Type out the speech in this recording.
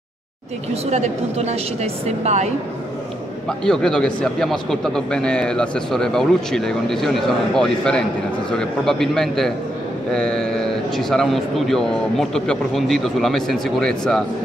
Chiusura del punto nascita in stand-by? Ma io credo che se abbiamo ascoltato bene l'assessore Paolucci le condizioni sono un po' differenti, nel senso che probabilmente ci sarà uno studio molto più approfondito sulla messa in sicurezza